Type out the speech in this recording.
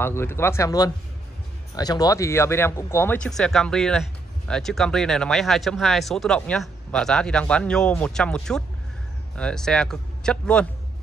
Gửi tới các bác xem luôn. Trong đó thì bên em cũng có mấy chiếc xe Camry này. Chiếc Camry này là máy 2.2 số tự động nhá. Và giá thì đang bán nhô 100 một chút. Xe cực chất luôn.